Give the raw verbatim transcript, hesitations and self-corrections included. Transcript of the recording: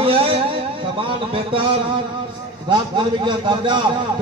है समान वेतन, राजकर्मी का दर्जा।